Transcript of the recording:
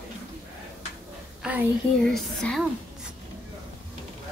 I hear sounds.